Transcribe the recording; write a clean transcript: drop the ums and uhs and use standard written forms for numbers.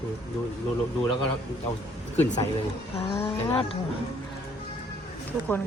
ดูแล้วก็เอาขึ้นใส่เลย ทุกคน